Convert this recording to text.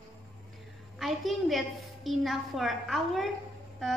I think that's enough for our